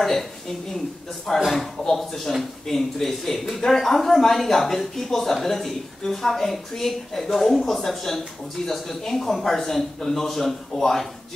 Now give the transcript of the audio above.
In this paradigm of opposition in today's day. They're undermining people's ability to have and create their own conception of Jesus Christ in comparison to the notion of why.